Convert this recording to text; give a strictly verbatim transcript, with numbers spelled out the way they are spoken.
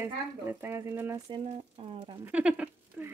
Le están haciendo una cena a Abraham.